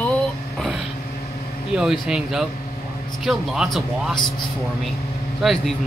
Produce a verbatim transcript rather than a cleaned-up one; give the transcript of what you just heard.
Oh, he always hangs out. He's killed lots of wasps for me. So I just leave him.